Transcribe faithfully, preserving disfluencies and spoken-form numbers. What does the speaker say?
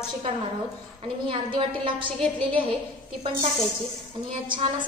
लापशी करणार आहोत आणि मी अर्धी वाटी लापशी घेतलेली आहे, ती पण टाकायची आणि या छान असं.